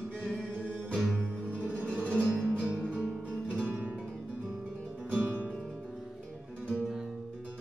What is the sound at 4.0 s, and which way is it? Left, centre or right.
Guitar, centre.